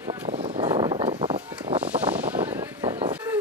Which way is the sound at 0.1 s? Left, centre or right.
Right.